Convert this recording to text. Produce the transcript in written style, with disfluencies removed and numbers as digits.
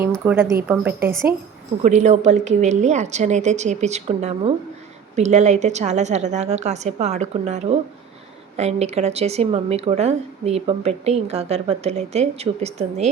మేము కూడా దీపం పెట్టేసి గుడి లోపలికి వెళ్ళి అర్చన అయితే చేపించుకున్నాము. పిల్లలైతే చాలా సరదాగా కాసేపు ఆడుకున్నారు. అండ్ ఇక్కడ వచ్చేసి మమ్మీ కూడా దీపం పెట్టి ఇంకా అగరబత్తులు అయితే చూపిస్తుంది.